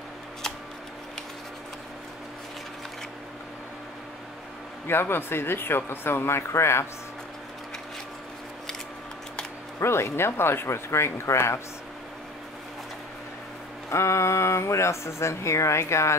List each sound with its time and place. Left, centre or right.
4.8 s speech: left
9.8 s speech: left
13.8 s speech: left